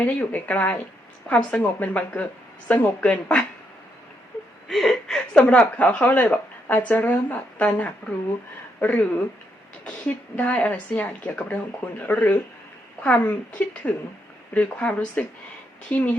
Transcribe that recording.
ได้อยู่ใกล้ๆความสงบมันบังเกิดสงบเกินไป สำหรับเขาเขาเลยแบบอาจจะเริ่มแบบตระหนักรู้ หรือคิดได้อะไรสักอย่างเกี่ยวกับเรื่องของคุณ หรือความคิดถึงหรือความรู้สึกที่มี